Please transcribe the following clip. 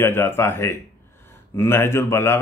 जाता है। नहजुल बलागा।